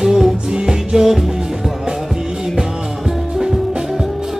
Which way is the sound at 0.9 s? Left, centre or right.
Centre.